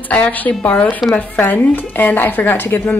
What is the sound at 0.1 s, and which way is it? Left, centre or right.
A woman's voice, left.